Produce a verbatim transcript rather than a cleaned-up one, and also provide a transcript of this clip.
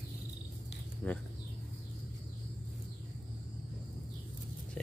Nè.